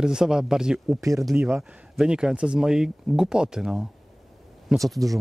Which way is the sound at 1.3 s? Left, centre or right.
Right.